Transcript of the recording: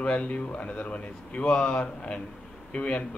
Value, another one is QR, and Qn.